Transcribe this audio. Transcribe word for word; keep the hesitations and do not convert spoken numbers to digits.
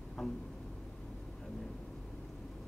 عن يعني.